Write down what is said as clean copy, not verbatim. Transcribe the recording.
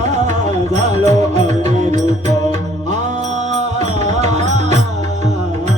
झालो अवनी रूप. आ.